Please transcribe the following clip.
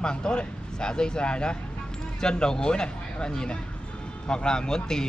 Bằng tốt đấy, xả dây dài ra, chân đầu gối này, các bạn nhìn này, hoặc là muốn tì.